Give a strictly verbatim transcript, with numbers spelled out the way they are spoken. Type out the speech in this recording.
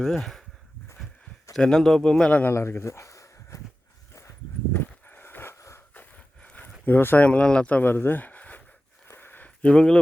தென்னந்தோப்புமே எல்லாம் நல்லா இருக்குது. விவசாயமெல்லாம் நல்லா தான் வருது. இவங்களும்.